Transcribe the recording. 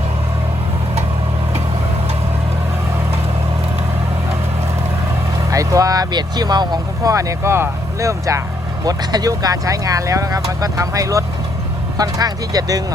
ไอตัวเบียดขี้เมาของคุณพ่อเนี่ยก็เริ่มจะหมดอายุการใช้งานแล้วนะครับ มันก็ทำให้รถ ค่อนข้างที่จะดึง